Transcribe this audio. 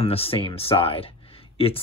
On the same side. It's